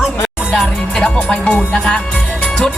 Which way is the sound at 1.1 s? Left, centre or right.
Centre.